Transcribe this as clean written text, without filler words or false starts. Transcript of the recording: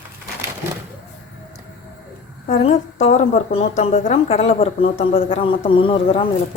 பாருங்கள், துவரம் பருப்பு 150 கிராம், கடலை பருப்பு 150 கிராம், மொத்தம் 300 கிராம் இதில்.